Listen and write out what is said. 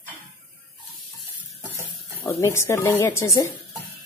और मिक्स कर लेंगे अच्छे से।